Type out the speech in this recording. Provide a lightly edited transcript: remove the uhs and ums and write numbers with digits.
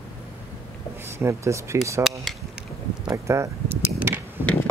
Snip this piece off like that.